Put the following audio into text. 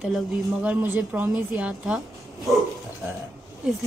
तलब भी, मगर मुझे प्रॉमिस याद था। इसलिए।